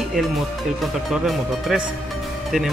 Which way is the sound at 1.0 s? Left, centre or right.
Centre.